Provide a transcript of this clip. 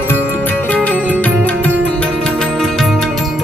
(no speech)